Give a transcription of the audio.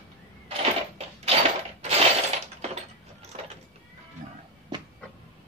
Nah.